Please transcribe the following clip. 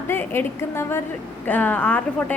എടുക്കുന്നവർ ആരുടെ ഫോട്ടോ.